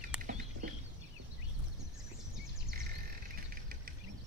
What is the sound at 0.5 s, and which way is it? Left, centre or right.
Chicken, right.